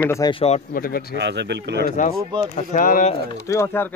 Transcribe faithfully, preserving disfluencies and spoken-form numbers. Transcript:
منٽ اسان جو شارٽ وٺي وٺي. ها سائين، بلڪل. هٿيار ٽيون هٿيار.